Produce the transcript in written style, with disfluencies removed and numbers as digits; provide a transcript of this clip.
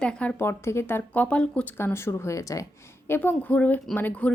দেখার পর থেকে তার কপাল কুঁচকানো শুরু হয়ে যায় এবং ঘুরে।